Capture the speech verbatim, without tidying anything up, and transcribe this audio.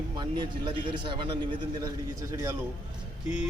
माननीय जिल्हाधिकारी साहेबांना निवेदन देण्यासाठी याच्यासाठी आलो की.